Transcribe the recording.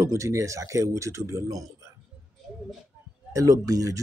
Ológun ti ní ẹ̀sà kẹ́ ẹ wo títóbi Ọlọ́run ọba. Ẹ lọ gbìyànjú.